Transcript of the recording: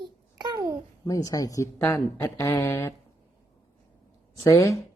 กั้ง ไม่ใช่ kitten แอดแอด Say.